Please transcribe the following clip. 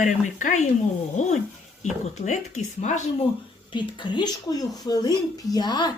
Перемикаємо вогонь і котлетки смажимо під кришкою хвилин 5.